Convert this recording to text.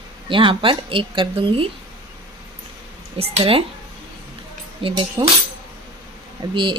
यहाँ पर एक कर दूंगी इस तरह। ये देखो, अब ये।